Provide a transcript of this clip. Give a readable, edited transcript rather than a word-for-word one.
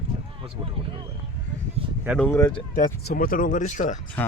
खूपच मोठे मोठे डोंगर आहे. ह्या डोंगराच्या त्या समोरचा डोंगर दिसतो ना?